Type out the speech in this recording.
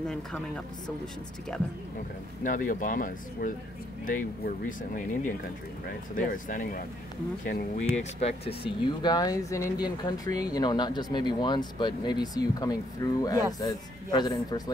Then coming up with solutions together. Okay. Now the Obamas were recently in Indian country, right? So they were at Standing Rock. Can we expect to see you guys in Indian country? You know, not just maybe once, but maybe see you coming through as President and First Lady?